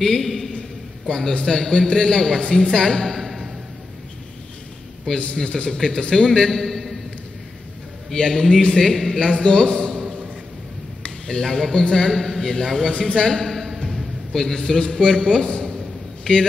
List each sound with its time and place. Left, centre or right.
0.0 s a man's voice: centre
1.0 s a man's voice: left
3.2 s a sound: centre
5.4 s a man's voice: left
5.8 s a man's voice: centre
8.4 s a man's voice: centre
9.3 s a man's voice: left
11.2 s a man's voice: centre
13.3 s a sound: centre
14.3 s a man's voice: centre
14.7 s speech: left